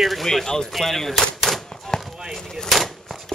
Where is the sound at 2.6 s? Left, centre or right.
Centre.